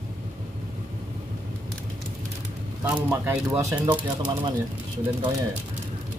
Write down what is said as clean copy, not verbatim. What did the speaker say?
Kita memakai 2 sendok ya teman-teman ya, sudenkonya ya.